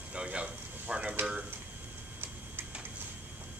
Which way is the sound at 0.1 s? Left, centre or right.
Right.